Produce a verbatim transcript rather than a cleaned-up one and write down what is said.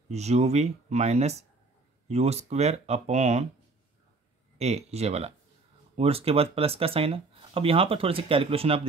U V minus u square upon a, ये वाला, और उसके बाद प्लस का साइन है। अब यहाँ पर थोड़ी सी कैलकुलेशन आप।